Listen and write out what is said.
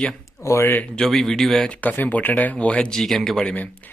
और जो भी वीडियो है काफ़ी इंपॉर्टेंट है, वो है GCAM के बारे में।